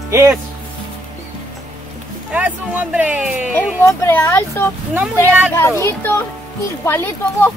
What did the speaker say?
Es un hombre. Es un hombre alto, no muy alto, delgadito, igualito a vos.